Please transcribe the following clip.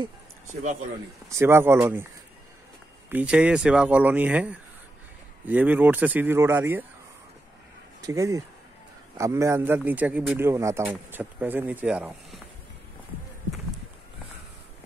Shiva colony. Shiva colony, पीछे ये Shiva colony है। ये भी रोड से सीधी रोड आ रही है। ठीक है जी। अब मैं अंदर नीचे की वीडियो बनाता हूँ, छत पे से नीचे आ रहा हूँ।